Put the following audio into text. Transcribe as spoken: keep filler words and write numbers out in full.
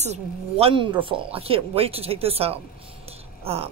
Is wonderful. I can't wait to take this home. Um,